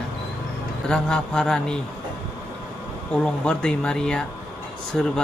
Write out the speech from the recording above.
राङाफारानि अलंबार दैमारिया सोरबा।